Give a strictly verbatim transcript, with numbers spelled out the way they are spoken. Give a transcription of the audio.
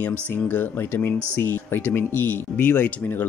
Zinc, vitamin C, vitamin E, B വൈറ്റമിനുകൾ.